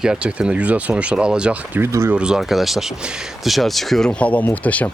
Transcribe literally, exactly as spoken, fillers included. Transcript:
Gerçekten de güzel sonuçlar alacak gibi duruyoruz arkadaşlar. Dışarı çıkıyorum, hava muhteşem.